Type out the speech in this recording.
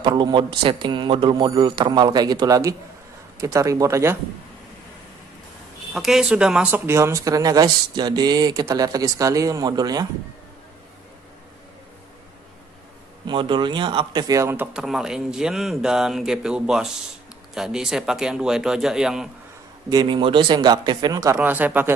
Perlu setting modul-modul thermal kayak gitu lagi. Kita reboot aja. Oke, sudah masuk di home screen-nya guys. Jadi kita lihat lagi sekali modulnya. Modulnya aktif ya untuk thermal engine dan GPU Boost. Jadi saya pakai yang dua itu aja. Yang gaming mode saya nggak aktifin karena saya pakai.